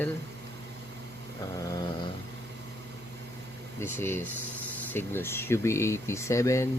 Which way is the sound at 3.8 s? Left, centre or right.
Centre.